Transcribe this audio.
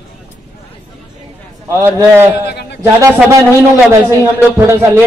और ज्यादा समय नहीं लूंगा, वैसे ही हम लोग थोड़ा सा लेट।